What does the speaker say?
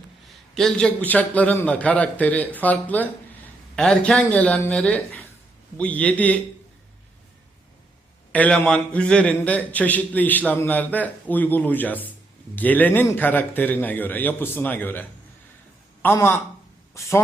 Gelecek bıçakların da karakteri farklı. Erken gelenleri bu 7 eleman üzerinde çeşitli işlemlerde uygulayacağız. Gelenin karakterine göre, yapısına göre. Ama son